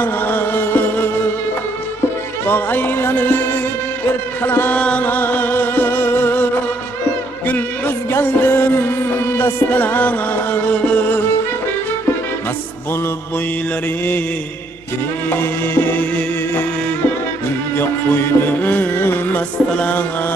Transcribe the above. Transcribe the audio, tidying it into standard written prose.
Bog' aylanib ertalab, gul uzgandim dastalab. Mast bo'lib bo'ylari gulga qo'ydim mastalab.